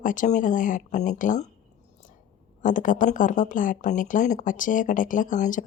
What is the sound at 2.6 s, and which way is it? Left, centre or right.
Speech, left.